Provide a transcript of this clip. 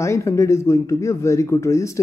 900 is going to be a very good resistance.